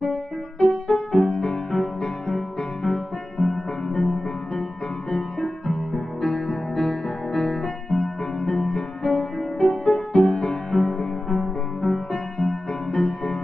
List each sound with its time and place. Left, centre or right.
0.6 s music: centre
9.8 s music: left; by 13.4 s centre